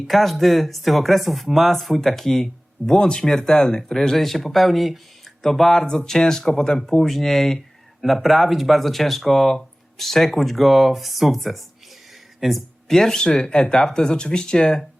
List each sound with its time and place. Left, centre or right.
0.1 s speech: centre